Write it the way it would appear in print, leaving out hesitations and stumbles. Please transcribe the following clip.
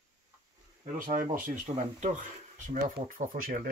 Ellers har jeg masse instrumenter som jeg har fått fra forskjellige.